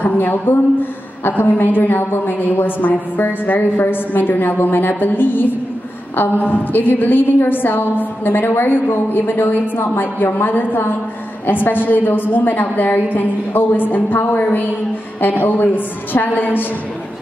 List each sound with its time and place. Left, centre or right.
0.0 s a woman's voice: left